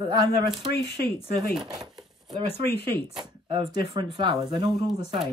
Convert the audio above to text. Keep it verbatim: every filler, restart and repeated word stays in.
And there are three sheets of each. There are three sheets of different flowers. They're not all the same.